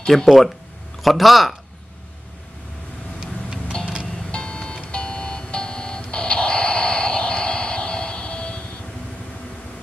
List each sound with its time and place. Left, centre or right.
0.0 s speech: centre
1.0 s speech: centre
3.2 s vehicle: centre
4.3 s music: left